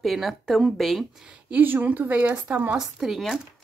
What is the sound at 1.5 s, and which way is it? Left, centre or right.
A woman's voice, right.